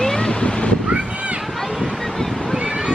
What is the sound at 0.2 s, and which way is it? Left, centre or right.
Waves, left.